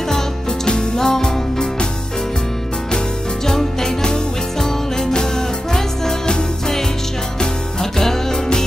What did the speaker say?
Out for too long. Don't they know it's all in the presentation? A girl.